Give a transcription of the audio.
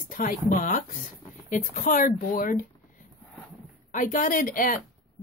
Type box. It's cardboard. I got it at